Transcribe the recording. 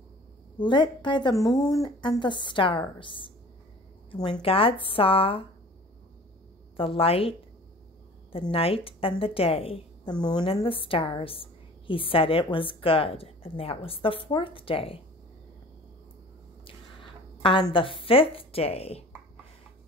lit by the moon and the stars. And when God saw the light, the night and the day, the moon and the stars, he said it was good. And that was the fourth day. On the fifth day,